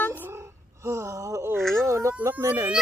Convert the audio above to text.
Oh, look, look, Nene.